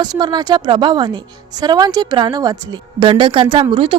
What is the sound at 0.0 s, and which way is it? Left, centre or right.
A woman's voice, centre.